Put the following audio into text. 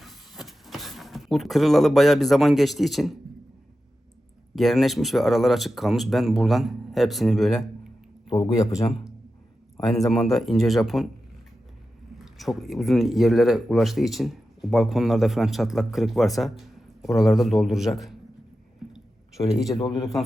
Bu kırılalı bayağı bir zaman geçtiği için gerneşmiş ve aralar açık kalmış. Ben buradan hepsini böyle dolgu yapacağım. Aynı zamanda ince Japon çok uzun yerlere ulaştığı için balkonlarda falan çatlak kırık varsa oralarda dolduracak. Şöyle iyice doldurduktan